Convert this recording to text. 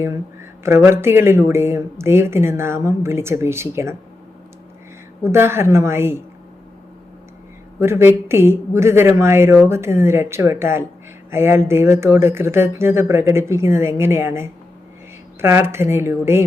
പ്രവൃത്തികളിലൂടെയും ദൈവത്തിൻ്റെ നാമം വിളിച്ചപേക്ഷിക്കണം. ഉദാഹരണമായി, ഒരു വ്യക്തി ഗുരുതരമായ രോഗത്തിൽ നിന്ന് രക്ഷപ്പെട്ടാൽ അയാൾ ദൈവത്തോട് കൃതജ്ഞത പ്രകടിപ്പിക്കുന്നത് എങ്ങനെയാണ്? പ്രാർത്ഥനയിലൂടെയും.